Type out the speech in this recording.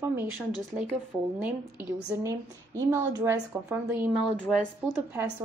Information just like your full name, username, email address, confirm the email address, put the password.